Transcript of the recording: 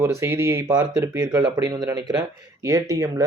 ஒரு செய்தியை பார்த்திருப்பீர்கள் அப்படின்னு வந்து நினைக்கிறேன். ஏடிஎம்ல.